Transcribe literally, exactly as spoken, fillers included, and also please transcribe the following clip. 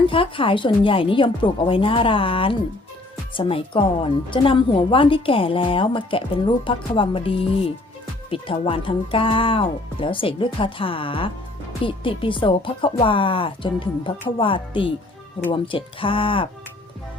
ค้าขายส่วนใหญ่นิยมปลูกเอาไว้หน้าร้าน สมัยก่อนจะนำหัวว่านที่แก่แล้วมาแกะเป็นรูปพระควัมบดี ปิดทวารทั้งเก้าแล้วเสกด้วยคาถา อิติปิโสภควา จนถึงภควาติ รวมเจ็ดคาบ